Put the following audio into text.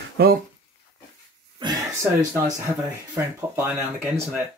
Well, so it's nice to have a friend pop by now and again, isn't it?